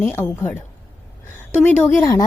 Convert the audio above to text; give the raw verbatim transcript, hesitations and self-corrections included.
अवघड. तुम्ही दोघे राहणार.